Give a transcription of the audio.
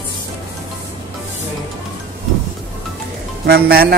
Ma'am, मैं ना।